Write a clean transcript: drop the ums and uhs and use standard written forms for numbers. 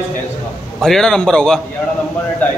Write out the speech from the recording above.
है इसका। हरियाणा नंबर होगा। हरियाणा नंबर है।